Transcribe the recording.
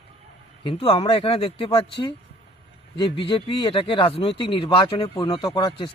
কিন্তু আমরা এখানে দেখতে পাচ্ছি যে বিজেপি এটাকে রাজনৈতিক নির্বাচনে পরিণত করার চেষ্টা।